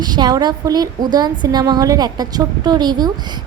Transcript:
শেওড়াফুলির Udayan cinema হলের একটা ছোট্ট রিভিউ।